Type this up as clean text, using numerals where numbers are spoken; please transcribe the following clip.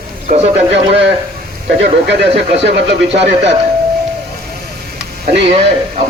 कसं त्यांच्यामुळे त्याच्या डोक्यात असे कसे मतलब विचार येतात आणि हे.